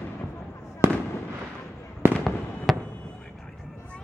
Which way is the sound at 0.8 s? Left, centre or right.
Right.